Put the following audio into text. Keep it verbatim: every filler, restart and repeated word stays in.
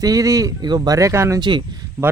ఇది ఇగో బర్రె కాడ నుంచి.